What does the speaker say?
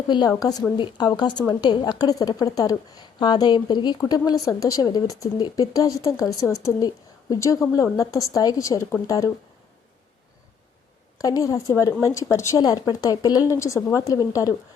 వెళ్ళే అవకాశం ఉంది. అవకాశం అంటే అక్కడే స్థిరపడతారు. ఆదాయం పెరిగి కుటుంబంలో సంతోషం వెలువరుస్తుంది. పిత్రార్జితం కలిసి వస్తుంది. ఉద్యోగంలో ఉన్నత స్థాయికి చేరుకుంటారు. కన్యరాశి వారు మంచి పరిచయాలు ఏర్పడతాయి. పిల్లల నుంచి శుభవార్తలు వింటారు.